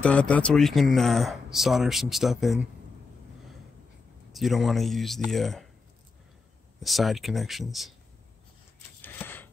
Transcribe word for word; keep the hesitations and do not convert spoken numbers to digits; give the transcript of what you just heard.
That, that's where you can uh, solder some stuff in. You don't want to use the, uh, the side connections.